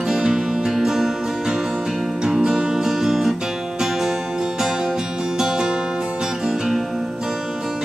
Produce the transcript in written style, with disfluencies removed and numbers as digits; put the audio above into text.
(no speech)